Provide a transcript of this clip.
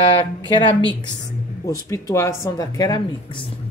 Keramix. Os pituás são da Keramix.